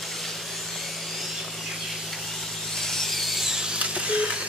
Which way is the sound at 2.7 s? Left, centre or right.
Centre.